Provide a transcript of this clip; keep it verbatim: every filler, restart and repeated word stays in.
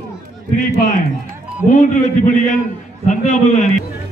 Three point மூன்று வெற்றி புள்ளிகள் சந்திராபுரம் அணி.